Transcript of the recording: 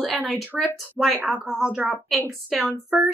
And I dripped white alcohol drop inks down first.